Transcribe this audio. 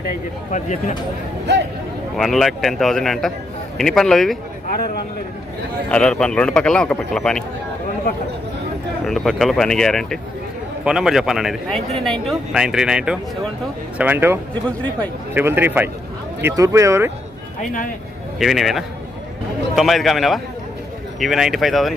10 చెప్పిన. 1,10,000 అంట. ఎన్ని పనులు ఇవి? ఆర్ఆర్ వన్ లేదు. అరవై పనులు. రెండు పక్కల, ఒక పక్కల పని? రెండు పక్కల. రెండు పక్కల పని guarantee. Phone number చెప్పాను అనేది. 9392. 9392. 72. 72. 3335. 3335. ఈ తూర్పు ఎవరు? అయినా. ఇవి నీవేనా? 95 కామినావా? ఇవి 95,000.